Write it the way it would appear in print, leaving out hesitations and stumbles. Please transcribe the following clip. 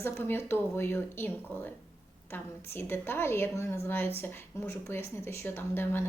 Запам'ятовую інколи там ці деталі, як вони називаються, можу пояснити, що там, де в мене.